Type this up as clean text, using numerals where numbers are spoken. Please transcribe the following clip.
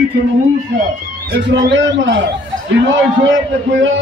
Lo busca, el problema, y no hay suerte, cuidado.